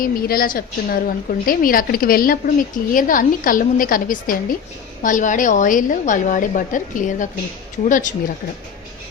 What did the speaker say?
మీరు ఎలా చెప్తున్నారు అనుకుంటే, మీరు అక్కడికి వెళ్ళినప్పుడు మీకు క్లియర్గా అన్ని కళ్ళ ముందే కనిపిస్తాయండి. వాళ్ళు వాడే ఆయిల్, వాళ్ళు వాడే బటర్ క్లియర్గా అక్కడ చూడొచ్చు మీరు అక్కడ.